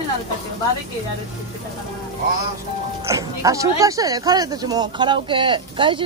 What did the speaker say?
ナルたちがバーベキューやるって言ってたから。あ、紹介したよね。彼たちもカラオケ外人。